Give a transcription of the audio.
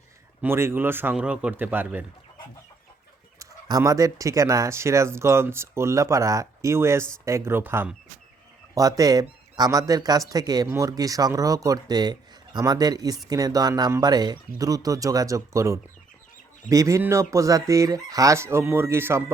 মুরগিগুলো সংগ্রহ করতে পারবেন। আমাদের ঠিকানা Sirajganj Ullapara US agro farm. অতএব আমাদের কাছ থেকে মুরগি সংগ্রহ করতে আমাদের স্ক্রিনে দেওয়া নাম্বারে দ্রুত যোগাযোগ করুন। বিভিন্ন প্রজাতির হাঁস ও মুরগি সম্পর্কে।